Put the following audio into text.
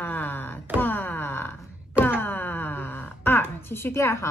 大大二，继续第二行。